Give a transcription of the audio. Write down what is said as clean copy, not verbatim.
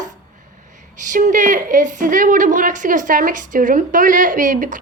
Şimdi sizlere burada boraksı göstermek istiyorum. Böyle bir